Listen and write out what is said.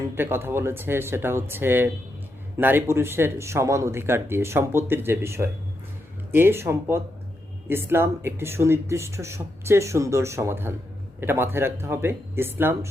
কথা বলেছে সেটা হচ্ছে নারী পুরুষের সমান অধিকার দিয়ে সম্পত্তির যে বিষয়, এই সম্পদ ইসলাম একটি সুনির্দিষ্ট সবচেয়ে সুন্দর সমাধান, এটা মাথায় রাখতে হবে। ইসলাম।